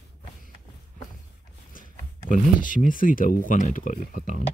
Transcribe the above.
これネジ締めすぎたら動かないとかいうパターン？